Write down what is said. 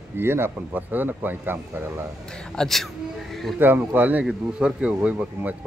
ये ना अपन बसवे ना कहीं काम करेला। अच्छा। उते हम कहले कि दूसर के होई।